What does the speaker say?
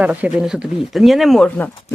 Зараз я винесу тобі їсти. Ні, не можна.